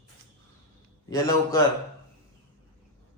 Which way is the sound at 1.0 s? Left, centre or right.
Centre.